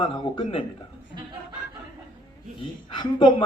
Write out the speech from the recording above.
하고 끝냅니다. 이 한 번만.